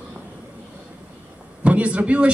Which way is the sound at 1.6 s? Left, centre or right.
Right.